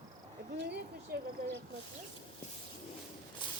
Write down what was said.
E bunu niye köşeye kadar yapmadınız?